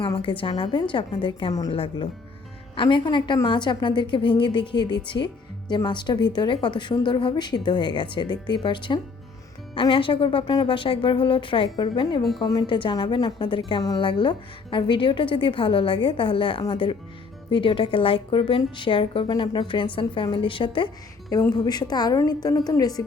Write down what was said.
আমাকে জানাবেন যে আপনাদের কেমন লাগলো। আমি এখন একটা মাছ আপনাদেরকে ভেঙে দেখিয়ে দিচ্ছি যে মাছটা ভিতরে কত সুন্দরভাবে সিদ্ধ হয়ে গেছে, দেখতেই পারছেন। আমি আশা করব আপনারা বাসায় একবার হলেও ট্রাই করবেন এবং কমেন্টে জানাবেন আপনাদের কেমন লাগলো। আর ভিডিওটা যদি ভালো লাগে তাহলে আমাদের ভিডিওটাকে লাইক করবেন, শেয়ার করবেন আপনার ফ্রেন্ডস অ্যান্ড ফ্যামিলির সাথে এবং ভবিষ্যতে আরও নিত্য নতুন রেসিপি।